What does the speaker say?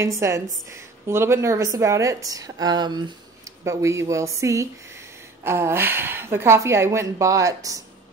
A little bit nervous about it, but we will see. The coffee I went and bought.